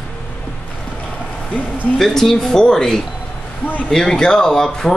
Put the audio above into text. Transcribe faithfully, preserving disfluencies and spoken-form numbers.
fifteen forty. Here we go. A